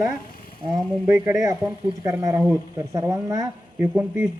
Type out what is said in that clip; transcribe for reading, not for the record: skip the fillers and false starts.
मुंबईकडे आपण कूच करणार आहोत. तर सर्वांना 29.